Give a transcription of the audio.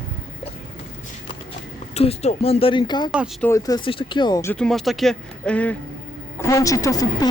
To jest to mandarynka? Patrz, to jest coś takiego, że tu masz takie crunchy toffee.